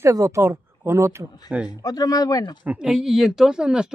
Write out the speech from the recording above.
Doctor, con otro. Sí. Otro más bueno. Y entonces.